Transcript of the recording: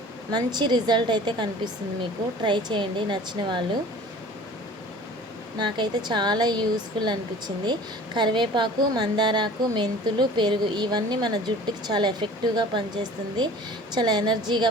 మంచి రిజల్ట్ అయితే కనిపిస్తుంది మీకు. ట్రై చేయండి నచ్చిన వాళ్ళు. నాకైతే చాలా యూస్ఫుల్ అనిపించింది. కరివేపాకు, మందారాకు, మెంతులు, పెరుగు ఇవన్నీ మన జుట్టుకి చాలా ఎఫెక్టివ్గా పనిచేస్తుంది, చాలా ఎనర్జీగా.